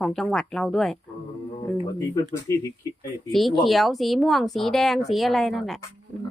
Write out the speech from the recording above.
ของจังหวัดเราด้วย ที่พื้นที่สี สีเขียว สีม่วง สีแดง สีอะไรนั่นแหละ